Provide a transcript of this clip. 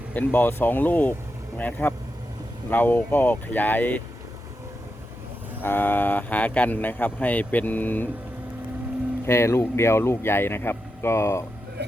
เป็นบ่อสองลูกนะครับ เราก็ขยาย หากันนะครับ ให้เป็น แค่ลูกเดียวลูกใหญ่นะครับ ก็